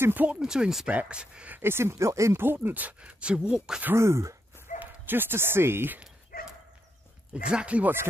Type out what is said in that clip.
It's important to inspect, it's important to walk through just to see exactly what's